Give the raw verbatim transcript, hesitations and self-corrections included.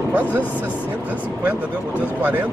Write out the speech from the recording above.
Quase duzentos e sessenta, duzentos e cinquenta, deu duzentos e quarenta.